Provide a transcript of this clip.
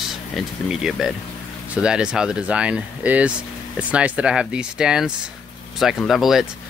Into the media bed. So that is how the design is. It's nice that I have these stands so I can level it.